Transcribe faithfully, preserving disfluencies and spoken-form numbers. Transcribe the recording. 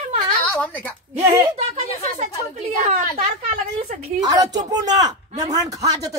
आब हम नहीं खा। घी दऽ के जे छै से छौंकलियै हँ, तड़का लगलै से घी। अरे चुपू ना, मेहमान खा जेतै।